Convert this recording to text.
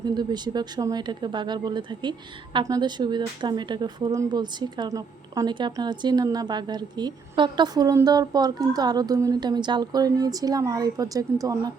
কিন্তু বেশিরভাগ সময় এটাকে বাগার বলে থাকি। আপনাদের সুবিধার্থে আমি এটাকে ফোড়ন বলছি, কারণ অনেকে আপনারা চেনেন না বাগার কি। টকটা ফোড়ন দেওয়ার পর কিন্তু আরও 2 মিনিট আমি জাল করে নিয়েছিলাম। আর এই পর্যায়ে কিন্তু অন্য